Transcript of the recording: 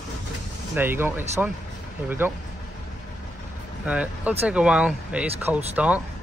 There you go, it's on. Here we go. It'll take a while, it is cold start.